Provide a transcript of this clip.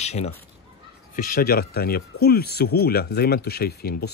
هنا في الشجرة الثانية بكل سهولة زي ما أنتم شايفين. بص.